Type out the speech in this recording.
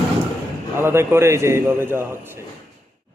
আলাদা করে এই যে এইভাবে যাওয়া হচ্ছে।